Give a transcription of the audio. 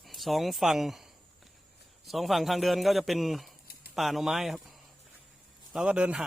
สองฝั่งทางเดินก็จะเป็น ป่าหน่อไม้ครับ เราก็เดินหา